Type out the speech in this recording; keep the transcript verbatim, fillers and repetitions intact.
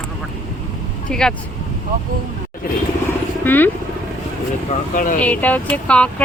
ঠিক আছে। হুম, এটা হচ্ছে কাঁকড়া।